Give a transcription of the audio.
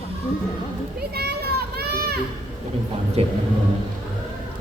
ก็เป็นความเจ็บนะครับ